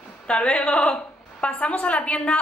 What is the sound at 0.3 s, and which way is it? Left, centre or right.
A woman's voice, left.